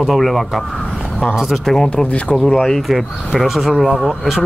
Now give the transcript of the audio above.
Doble backup. Entonces tengo otro disco duro ahí que, pero eso solo lo hago, eso.